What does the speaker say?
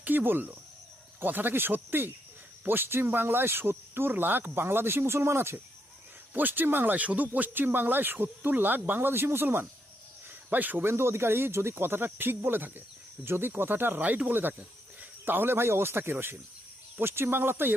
কি বলল? কথাটা কি সত্যি? পশ্চিম বাংলায় 70 লাখ বাংলাদেশি মুসলমান আছে। পশ্চিম বাংলায়, শুধু পশ্চিম বাংলায় 70 লাখ বাংলাদেশি মুসলমান। ভাই, শুভেন্দু অধিকারী যদি কথাটা ঠিক বলে থাকে, যদি কথাটা রাইট বলে থাকে, তাহলে ভাই অবস্থা কেরোসিন। পশ্চিম বাংলার তো।